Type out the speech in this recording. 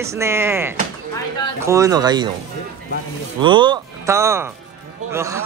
ですね。こういうのがいいの。お、ターン。